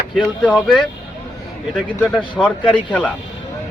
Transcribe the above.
খেলতে হবে। এটা কিন্তু একটা সরকারি খেলা।